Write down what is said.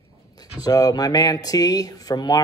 So my man T from